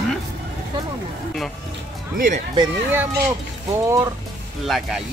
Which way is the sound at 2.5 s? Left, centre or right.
Centre.